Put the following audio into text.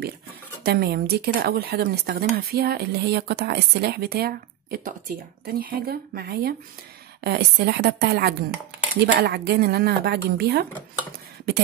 تمام. دي كده أول حاجة بنستخدمها فيها اللي هي قطع السلاح بتاع التقطيع. تاني حاجة معايا السلاح ده بتاع العجن. دي بقى العجان اللي أنا بعجن بيها.